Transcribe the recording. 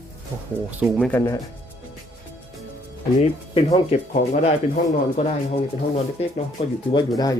โอ้โหสูงเหมือนกันนะฮะ อันนี้เป็นห้องเก็บของก็ได้เป็นห้องนอนก็ได้ห้องนี้เป็นห้องนอนเล็กๆเนาะก็อยู่ถือว่าอยู่ได้